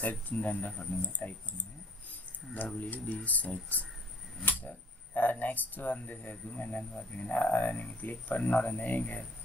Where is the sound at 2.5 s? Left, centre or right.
Left.